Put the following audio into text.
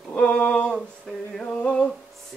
Oh, c'est oh.